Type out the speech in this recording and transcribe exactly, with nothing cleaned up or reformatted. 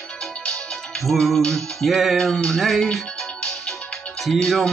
Première neige, six ans.